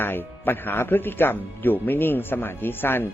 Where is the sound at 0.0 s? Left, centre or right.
Left.